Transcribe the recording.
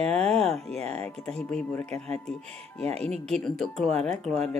Ya, kita hibur-hiburkan hati. Ya, ini gate untuk keluar, keluar.